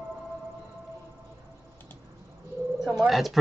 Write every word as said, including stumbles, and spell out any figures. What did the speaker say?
So Mark That's